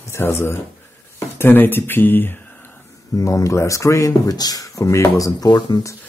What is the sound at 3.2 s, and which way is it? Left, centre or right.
Speech, left.